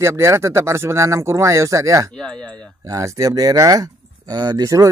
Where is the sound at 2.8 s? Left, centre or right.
Right.